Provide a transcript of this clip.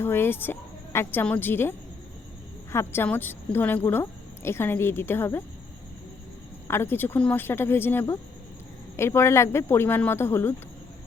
হয়ে এসছে। 1 চামচ জিরে, হাফ চামচ ধনে গুঁড়ো এখানে দিয়ে দিতে হবে। আরও কিছুক্ষণ মশলাটা ভেজে নেব। এরপরে লাগবে পরিমাণ মতো হলুদ।